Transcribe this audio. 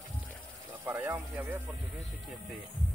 Para allá vamos a ver, porque fíjese que.